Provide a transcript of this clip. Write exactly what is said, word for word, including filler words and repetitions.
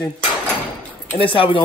And that's how we gonna.